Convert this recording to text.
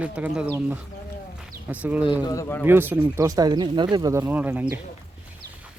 ಇರ್ತಕ್ಕಂಥದ್ದು ಒಂದು ಹಸುಗಳು ವ್ಯೂಸ್ ನಿಮ್ಗೆ ತೋರಿಸ್ತಾ ಇದ್ದೀನಿ. ನಡ್ರಿ ಬ್ರದರ್, ನೋಡೋಣ ಹಂಗೆ.